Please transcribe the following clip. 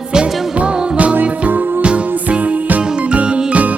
這張可愛歡笑面。